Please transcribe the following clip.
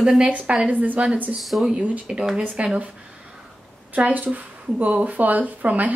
The next palette is this one. It's just so huge. It always kind of tries to go fall from my